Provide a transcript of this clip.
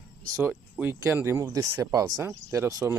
So we can remove these sepals. There are so many.